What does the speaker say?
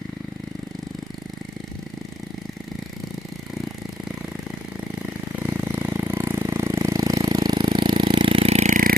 (no speech)